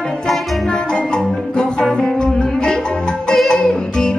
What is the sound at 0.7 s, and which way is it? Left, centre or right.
Music, centre.